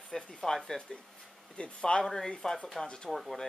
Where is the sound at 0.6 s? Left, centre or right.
Left.